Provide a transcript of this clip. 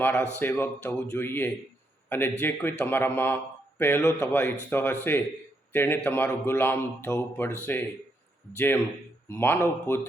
મારા સેવક થવું જોઈએ અને જે કોઈ તમારામાં પહેલો થવા ઈચ્છતો હશે તેણે તમારો ગુલામ થવું પડશે. જેમ માનવ પુત્ર.